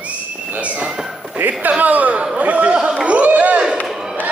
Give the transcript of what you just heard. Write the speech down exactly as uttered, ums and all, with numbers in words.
Eita, maluco!